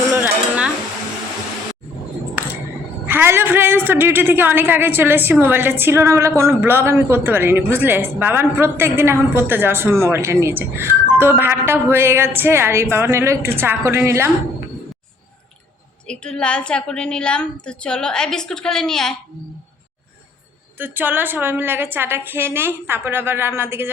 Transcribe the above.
হলো রান্না। Hello friends, তো ডিউটি থেকে অনেক আগে চলে এসেছি। মোবাইলটা ছিল না বলে কোনো ব্লগ আমি করতে পারিনি, বুঝলে। বাবান প্রত্যেক দিন এখন পড়তে যাওয়ার সময় মোবাইলটা নিয়েছে। তো ভাতটা হয়ে গেছে, আর এই বাবান এলো, একটু চা করে নিলাম, একটু লাল চা করে নিলাম। তো চলো, এই বিস্কুট খালে নিয়ে আয়। তো চলো সবাই মিলে আগে চাটা খেয়ে নেই, তারপরে আবার রান্নার দিকে।